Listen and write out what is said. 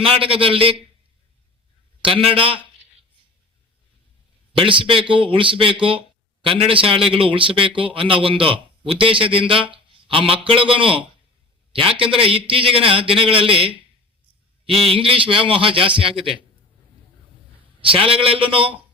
ಕರ್ನಾಟಕದಲ್ಲಿ ಕನ್ನಡ ಬೆಳೆಸಬೇಕು, ಉಳಿಸಬೇಕು, ಕನ್ನಡ ಶಾಲೆಗಳು ಉಳಿಸಬೇಕು ಅನ್ನೋ ಒಂದು ಉದ್ದೇಶದಿಂದ ಆ ಮಕ್ಕಳಿಗೂ, ಯಾಕೆಂದ್ರೆ ಇತ್ತೀಚಿನ ದಿನಗಳಲ್ಲಿ ಈ ಇಂಗ್ಲಿಷ್ ವ್ಯಾಮೋಹ ಜಾಸ್ತಿ ಆಗಿದೆ ಶಾಲೆಗಳಲ್ಲೂ.